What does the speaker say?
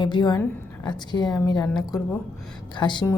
Everyone, আজকে আমি রান্না করব খাসি।